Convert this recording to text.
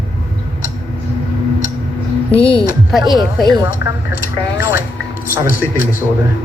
นี่พระเอกพระเอก Welcome to Staying Awake. I have a sleeping disorder.